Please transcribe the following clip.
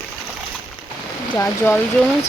যা জল জমেছে।